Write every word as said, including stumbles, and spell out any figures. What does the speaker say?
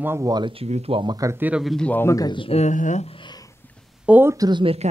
Uma wallet virtual, uma carteira virtual Uma mesmo. Uhum. Outros mercados.